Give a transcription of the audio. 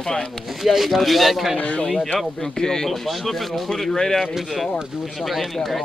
Yeah, you got do that kind of early. Yep. No big deal, but if slip it and put it right after the in the beginning.